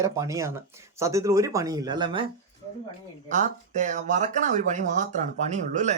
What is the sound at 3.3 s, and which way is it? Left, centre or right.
Speech, right.